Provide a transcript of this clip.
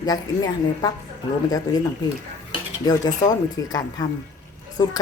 อยากกินเนี่ยในปักโลมันจะตัวเย็นทั้งพี่ เดี๋ยวจะสอนวิธีการทำสูตร